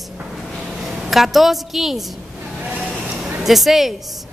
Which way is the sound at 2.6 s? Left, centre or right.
Right.